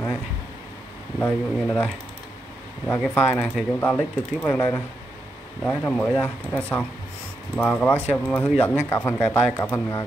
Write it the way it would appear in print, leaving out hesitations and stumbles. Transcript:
Đấy. Đây, ví dụ như là đây ra cái file này thì chúng ta click trực tiếp vào đây thôi. Đấy, nó mở ra, thế là xong. Và các bác xem hướng dẫn nhé, cả phần cài tay, cả phần.